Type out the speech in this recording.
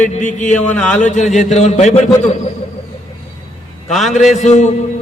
రెడ్డికి ఏమైనా ఆలోచన చేస్తారని భయపడిపోతుంది. కాంగ్రెసు.